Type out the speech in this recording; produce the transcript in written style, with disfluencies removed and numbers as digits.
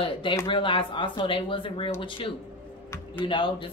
But they realized also they wasn't real with you. You know, this.